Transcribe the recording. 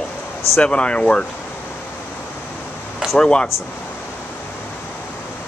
7-iron work. Troy Watson.